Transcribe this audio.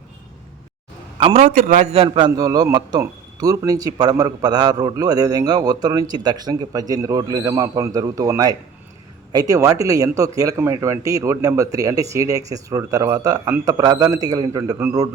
అమరావతి రాజధాని ప్రాంతంలో మొత్తం తూర్పు నుంచి పడమరకు 16 రోడ్లు, అదేవిధంగా ఉత్తరం నుంచి దక్షిణకి 18 రోడ్లు నిర్మాణ పనులు జరుగుతూ ఉన్నాయి. అయితే వాటిలో ఎంతో కీలకమైనటువంటి రోడ్ నెంబర్ 3 అంటే CD access road తర్వాత అంత ప్రాధాన్యత కలిగినటువంటి రెండు రోడ్లు.